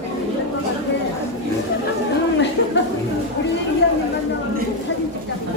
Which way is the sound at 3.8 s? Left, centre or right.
Left.